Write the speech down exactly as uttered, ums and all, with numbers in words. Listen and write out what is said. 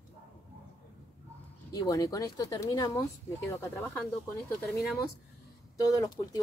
Y bueno, y con esto terminamos, me quedo acá trabajando, con esto terminamos todos los cultivos.